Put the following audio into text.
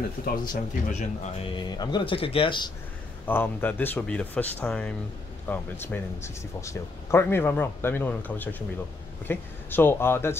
The 2017 version, I'm gonna take a guess that this will be the first time it's made in 64 scale. Correct me if I'm wrong. Let me know in the comment section below. Okay, so that's